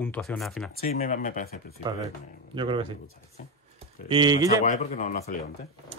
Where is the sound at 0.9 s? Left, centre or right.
Left.